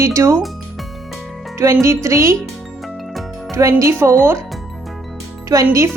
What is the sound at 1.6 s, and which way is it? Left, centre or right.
Speech, right.